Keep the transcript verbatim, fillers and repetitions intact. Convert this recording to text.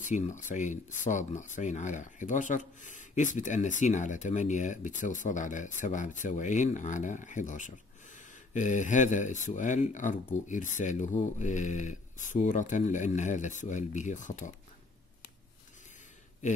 س ناقص عين صاد ناقص عين على حداشر. اثبت أن س على تمانية بتساوي صاد على سبعة بتساوي عين على حداشر. آه هذا السؤال أرجو إرساله آه صورة لأن هذا السؤال به خطأ.